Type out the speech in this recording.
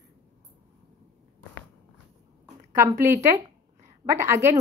Completed. But again